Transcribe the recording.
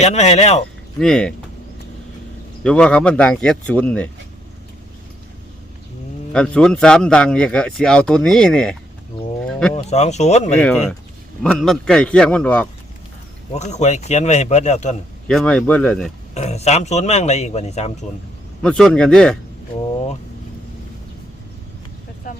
ยนไว้ให้แล้ว นี่เดี๋ยวว่าเขามันดัง70นี่ อัน03ดังเนี่ยก็สิเอาตัวนี้นี่ โอ้20บัดนี้ เออมันใกล้เคียงมันออก โอ้คือขวยเขียนไว้ให้เบิดแล้วต้น เขียนไว้เบิดเลยนี่ 30มั่งอะไรอีกบัดนี้30 มันส้นกันดิ โอ้ ก็ซ้ำ